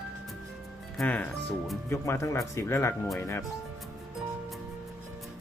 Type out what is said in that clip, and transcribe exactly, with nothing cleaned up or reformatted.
ห้า ศูนย์ ยกมาทั้งหลัก สิบ และหลักหน่วยนะครับ